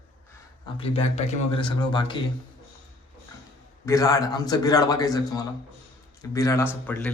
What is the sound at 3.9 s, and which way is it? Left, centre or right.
A man's voice, centre.